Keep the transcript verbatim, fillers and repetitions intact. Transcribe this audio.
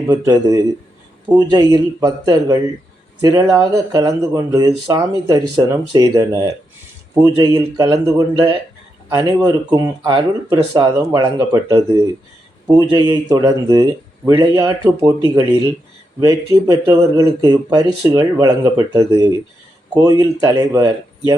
நடைபெற்றது. பூஜையில் பக்தர்கள் திரளாக கலந்து கொண்டு சாமி தரிசனம் செய்தனர். பூஜையில் கலந்து கொண்ட அனைவருக்கும் அருள் பிரசாதம் வழங்கப்பட்டது. பூஜையை தொடர்ந்து விளையாட்டு போட்டிகளில் வெற்றி பெற்றவர்களுக்கு பரிசுகள் வழங்கப்பட்டது. கோயில் தலைவர் எம்.